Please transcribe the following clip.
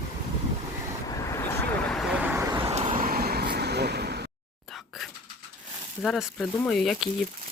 Так. Зараз придумаю, як її.